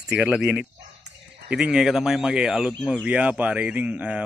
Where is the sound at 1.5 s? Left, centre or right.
Centre.